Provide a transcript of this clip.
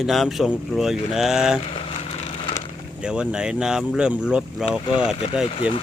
น้ำทรงตัวอยู่นะ เดี๋ยววันไหนน้ำเริ่มลดเราก็จะได้เตรียม